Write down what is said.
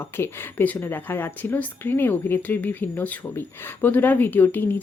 পেছনে দেখা যাচ্ছিল স্ক্রিনে অভিনেত্রীর বিভিন্ন ছবি। বন্ধুরা, ভিডিওটি।